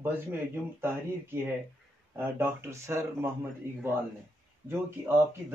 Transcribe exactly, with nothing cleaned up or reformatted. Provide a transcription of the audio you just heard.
बज़्म अंजुम तहरीर की है डॉक्टर सर मोहम्मद इकबाल ने, जो कि आपकी।